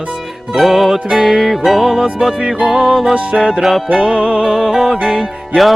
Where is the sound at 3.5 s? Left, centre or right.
Centre.